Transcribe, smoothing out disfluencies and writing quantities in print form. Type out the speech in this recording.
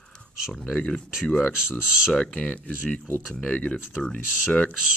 So negative 2x to the second is equal to negative 36.